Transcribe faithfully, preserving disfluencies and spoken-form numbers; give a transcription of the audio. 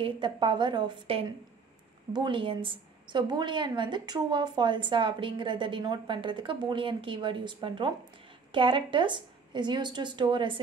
The power of ten. Booleans. So Boolean வந்து ட்ரூவா ஃபால்ஸா அப்படிங்கிறத denote பண்ணுறதுக்கு Boolean keyword use பண்ணுறோம். Characters is used to store as.